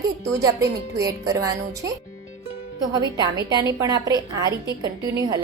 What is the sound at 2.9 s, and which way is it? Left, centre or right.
A woman's voice, centre.